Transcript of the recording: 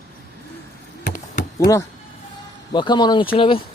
Buna bakam onun içine bir.